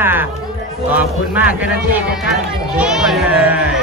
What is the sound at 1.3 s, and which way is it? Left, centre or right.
Speech, centre.